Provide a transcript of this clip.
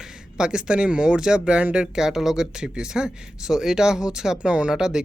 পাকিস্তানি মোরজা ব্র্যান্ডের ক্যাটালগের three piece. হ্যাঁ, so এটা হচ্ছে আপনার ওনাটা।